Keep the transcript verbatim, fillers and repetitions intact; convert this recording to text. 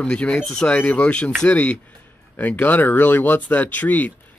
From the Humane Society of Ocean City, and Gunner really wants that treat.